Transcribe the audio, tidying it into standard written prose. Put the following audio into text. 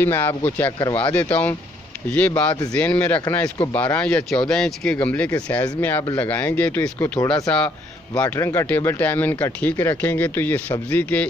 मैं आपको चेक करवा देता हूँ। ये बात ज़हन में रखना, इसको 12 या 14 इंच के गमले के साइज़ में आप लगाएंगे तो इसको थोड़ा सा वाटरिंग का टेबल टाइम इनका ठीक रखेंगे तो ये सब्ज़ी के।